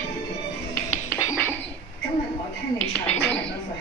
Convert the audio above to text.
今日我聽你唱《執迷不悔》。